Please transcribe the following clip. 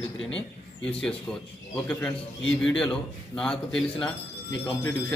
3ని use చేసుకోవచ్చు. Okay friends, ఈ వీడియోలో నాకు తెలిసిన మీ కంప్లీట్ విషయం.